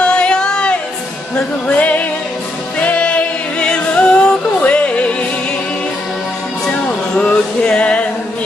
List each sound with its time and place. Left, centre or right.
0.0 s music: centre
6.7 s music: centre